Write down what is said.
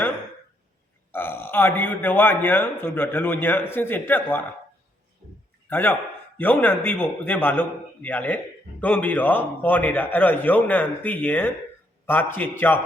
အာဒီနဝဉာဏ်ဆိုပြီးတော့ဒီလိုဉာဏ်အစဉ်စဉ်တက်သွားတာ။ဒါကြောင့်ရုပ်နာမ်သိဖို့ဦးဇင်းဘာလုပ်နေရလဲတွန်းပြီးတော့ဟောနေတာ။အဲ့တော့ရုပ်နာမ်သိရင်ဘာဖြစ်ကြောင်း။